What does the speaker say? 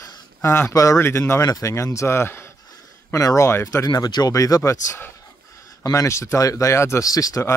But I really didn't know anything, and when I arrived, I didn't have a job either, but I managed to, they had a system,